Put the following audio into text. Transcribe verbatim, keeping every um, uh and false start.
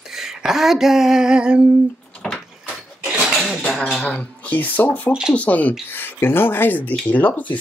Adam! Adam! He's so focused on, you know, guys, he loves this.